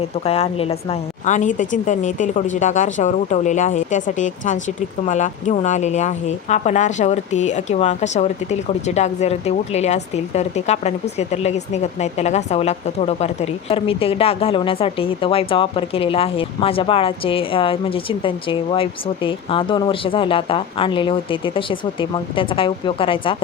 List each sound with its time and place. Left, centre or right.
0.3 s a woman's voice: left